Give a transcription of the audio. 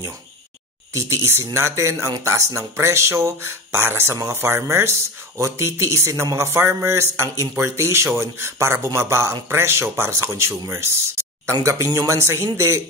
Titiisin natin ang taas ng presyo para sa mga farmers o titiisin ng mga farmers ang importation para bumaba ang presyo para sa consumers? Tanggapin nyo man sa hindi,